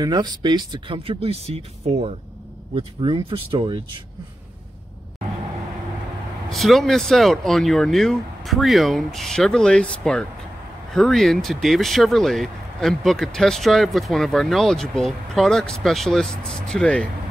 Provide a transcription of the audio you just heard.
Enough space to comfortably seat four, with room for storage. So don't miss out on your new pre-owned Chevrolet Spark. Hurry in to Davis Chevrolet and book a test drive with one of our knowledgeable product specialists today.